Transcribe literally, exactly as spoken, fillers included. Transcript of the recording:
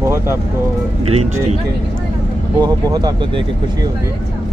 बहुत आपको green street. के बहुत बहुत आपको देख के खुशी होगी।